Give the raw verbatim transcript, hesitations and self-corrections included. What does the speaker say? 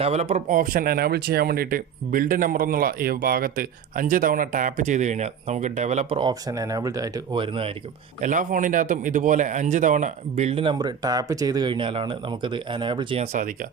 Developer option enable ചെയ്യാൻ വേണ്ടിയിട്ട് build number എന്നുള്ള ഈ ഭാഗത്ത് അഞ്ച് തവണ ടാപ്പ് ചെയ്ത് കഴിഞ്ഞാൽ നമുക്ക് developer option enabled ആയിട്ട് വരുന്നതായിരിക്കും. എല്ലാ ഫോണിന്റെ അകത്തും ഇതുപോലെ അഞ്ച് തവണ build number tap ചെയ്ത് കഴിഞ്ഞാലാണ് നമുക്കത് എനേബിൾ ചെയ്യാൻ സാധിക്കുക.